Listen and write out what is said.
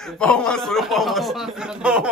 パフォーマンス、それをパフォーマンス。